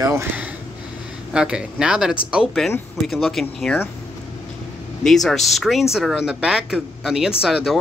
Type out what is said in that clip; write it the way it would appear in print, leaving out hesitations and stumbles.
Okay, now that it's open, we can look in here. These are screens that are on the back of, on the inside of the door.